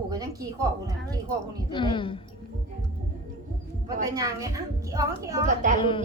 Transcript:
ก็ยังขี่ข้อผู้นั้นขี่ข้อผู้นี้ตัวได้ ว่าแต่ยางเนี่ยอ่ะขี่ออกขี่ออก ตุ๊กตารุ่น